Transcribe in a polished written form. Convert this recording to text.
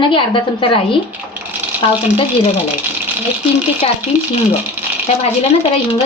की अर्धा चमचा राई, पाव चमचा जिरं घालायचं आणि 3 ते 4 पिंच हिंग. त्या भाजीला ना जरा हिंग.